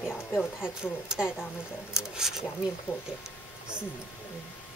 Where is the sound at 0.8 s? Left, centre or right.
Centre.